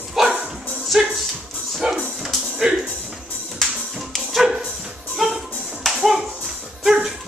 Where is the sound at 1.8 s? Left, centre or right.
Right.